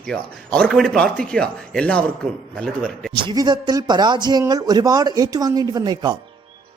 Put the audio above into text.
അവർക്ക് വേണ്ടി പ്രാർത്ഥിക്കുക. എല്ലാവർക്കും നല്ലത് വരട്ടെ. ജീവിതത്തിൽ പരാജയങ്ങൾ ഒരുപാട് ഏറ്റുവാങ്ങേണ്ടി വന്നേക്കാം.